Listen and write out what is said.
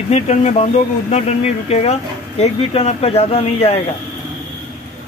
जितने टन में बांधोगे उतना टन में ही रुकेगा, एक भी टन आपका ज़्यादा नहीं जाएगा।